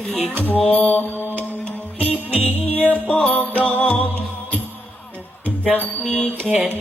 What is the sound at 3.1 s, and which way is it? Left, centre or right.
Mantra, left.